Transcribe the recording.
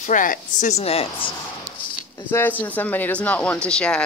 Fretz, isn't it? I'm certain somebody does not want to share